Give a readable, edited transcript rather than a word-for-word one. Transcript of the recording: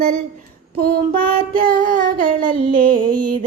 പൂമ്പാറ്റകളല്ലേ.